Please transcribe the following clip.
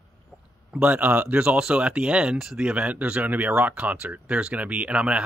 But there's also at the end of the event, there's going to be a rock concert. There's going to be, and I'm going to